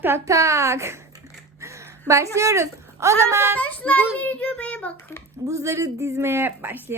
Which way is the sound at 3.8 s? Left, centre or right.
Centre.